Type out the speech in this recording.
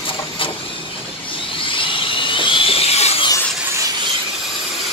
(no speech)